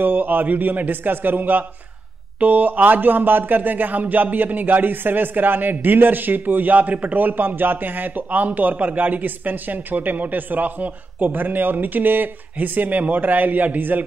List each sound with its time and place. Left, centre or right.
0.0 s speech: right